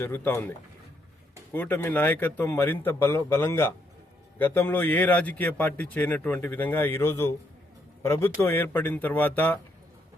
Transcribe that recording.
జరుగుతూ ఉంది. కూటమి నాయకత్వం మరింత బలంగా గతంలో ఏ రాజకీయ పార్టీ చేయనటువంటి విధంగా ఈరోజు ప్రభుత్వం ఏర్పడిన తర్వాత.